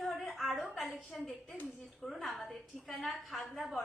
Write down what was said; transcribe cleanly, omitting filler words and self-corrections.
ধরনের আরো কালেকশন দেখতে ভিজিট করুন আমাদের ঠিকানা খাগড়া।